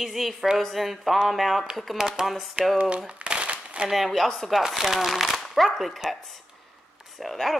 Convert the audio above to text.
Easy, frozen, thaw them out, cook them up on the stove. And then we also got some broccoli cuts. So that'll